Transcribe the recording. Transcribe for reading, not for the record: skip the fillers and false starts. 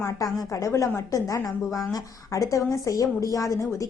மாட்டாங்க. கடவுளை மட்டும்தான் நம்புவாங்க. அடுத்தவங்க செய்ய முடியாதுன்னு ஒதுக்கி.